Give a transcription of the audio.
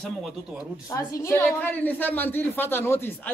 Sema watoto warudi shule. Saa zingine Serikali nisema until further notice.